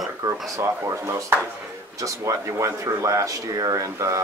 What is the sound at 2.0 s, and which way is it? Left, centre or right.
Speech, right.